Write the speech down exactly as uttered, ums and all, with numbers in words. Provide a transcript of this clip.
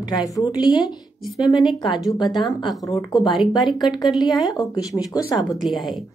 Dry fruit लिए जिसमें मैंने काजू, बादाम, अखरोट को बारीक बारीक कट कर लिया है और किशमिश को साबुत लिया है।